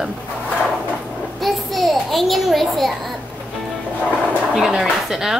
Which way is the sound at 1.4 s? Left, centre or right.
Centre.